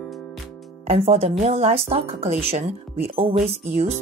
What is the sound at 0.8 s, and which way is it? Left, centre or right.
Speech, right.